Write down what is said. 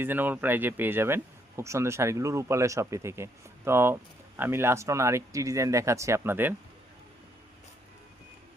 Reasonable প্রাইজে পেয়ে যাবেন খুব সুন্দর শাড়িগুলো রূপালয় শপটি থেকে। তো আমি লাস্ট অন আরেকটি ডিজাইন দেখাচ্ছি আপনাদের।